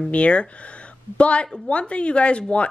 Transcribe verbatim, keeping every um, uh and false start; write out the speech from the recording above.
Mirror. But one thing you guys want